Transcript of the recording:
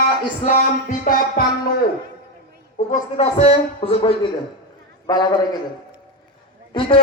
ইসলাম পিতা পান্নু উপস্থিত আছে? হুজুর বই দিয়ে দেন, বালাদা রেখে দেন। তৃতীয়।